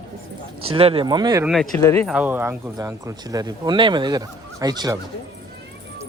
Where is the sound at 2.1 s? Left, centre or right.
Centre.